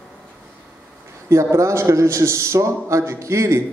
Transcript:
E a prática a gente só adquire